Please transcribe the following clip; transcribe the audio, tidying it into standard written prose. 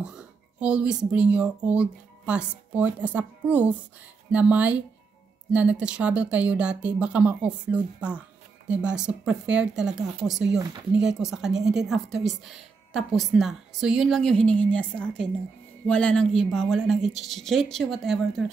Always bring your old passport as a proof na nagta-travel kayo dati, baka ma-offload pa. 'Diba? So, prepared talaga ako. So, yun, binigay ko sa kanya. And then after is, tapos na. So, yun lang yung hiningi niya sa akin. No? Wala nang iba, wala nang ichichichichi, whatever.